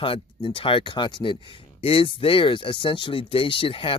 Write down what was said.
entire continent is theirs. Essentially, they should have